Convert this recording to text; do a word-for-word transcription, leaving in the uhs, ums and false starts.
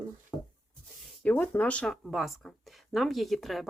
І от наша баска. Нам її треба.